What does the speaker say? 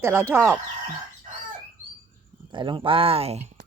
แต่เราชอบ ใส่ลงไป